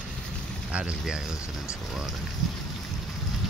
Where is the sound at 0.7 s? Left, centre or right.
Centre.